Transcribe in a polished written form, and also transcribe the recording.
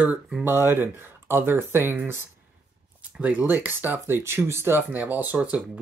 Dirt, mud, and other things. They lick stuff, they chew stuff, and they have all sorts of